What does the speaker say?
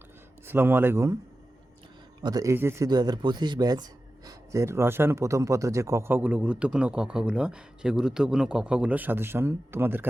আসসালামু আলাইকুম। অর্থাৎ এইচএসসি 2025 ব্যাচ এর রসায়ন প্রথম পত্র যে কক্ষগুলো, গুরুত্বপূর্ণ কক্ষগুলো, সেই গুরুত্বপূর্ণ কক্ষগুলোর সাজেশন তোমাদের।